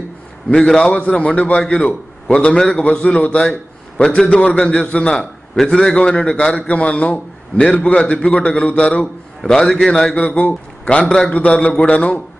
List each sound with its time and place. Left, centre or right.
0.5 s a man's voice: centre
9.4 s a man's voice: centre
10.2 s a man's voice: left